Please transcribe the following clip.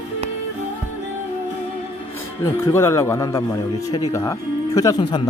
요즘 긁어달라고 안 한단 말이야, 우리 체리가. 효자손 샀나?